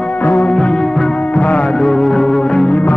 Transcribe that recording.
তুমি আদরি।